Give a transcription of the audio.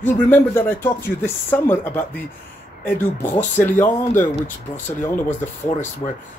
You'll remember that I talked to you this summer about the Edu Brocéliande, which Brocéliande was the forest where